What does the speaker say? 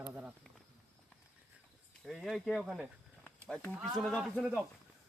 এই এই, কে ওখানে? ভাই, তুমি পিছনে যাও, পিছনে যাও।